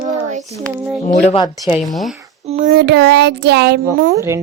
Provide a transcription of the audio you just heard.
మూడవ అధ్యాయము. మూడవ అధ్యాయము.